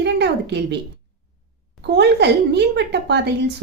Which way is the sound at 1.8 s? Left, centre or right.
Right.